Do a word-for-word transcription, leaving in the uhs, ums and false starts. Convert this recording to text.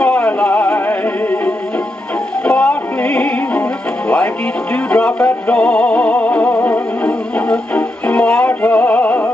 Twilight, sparkling like each dewdrop at dawn. Marta.